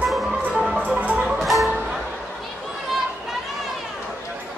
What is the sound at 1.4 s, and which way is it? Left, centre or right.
Music, centre.